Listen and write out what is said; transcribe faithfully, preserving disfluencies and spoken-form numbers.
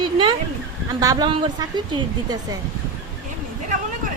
না, আমি ভাবলাম আমার চাকরি ট্রিট দিতেছে। এমনি যেটা মনে করে।